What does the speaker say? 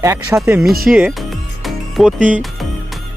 একসাথে মিশিয়ে প্রতি